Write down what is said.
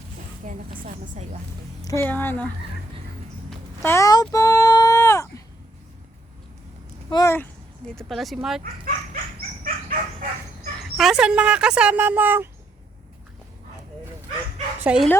Kaya nakasama sa'yo, ate. Kaya nga no. Tao po! Hoy, dito pala si Mark. Asan mga kasama mo? Sa ilog?